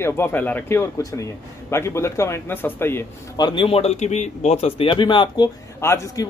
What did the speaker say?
अफवाह फैला रखी है और कुछ नहीं है। बाकी बुलेट का मेंटेनेंस सस्ता ही है और न्यू मॉडल की भी बहुत सस्ती है। अभी मैं आपको आज इसकी